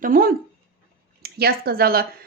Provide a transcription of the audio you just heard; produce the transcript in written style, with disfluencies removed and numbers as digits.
Тому я сказала.